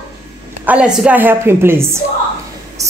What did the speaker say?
Alex, you gotta help him, please.